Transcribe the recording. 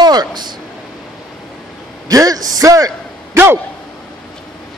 Marks. Get set. Go.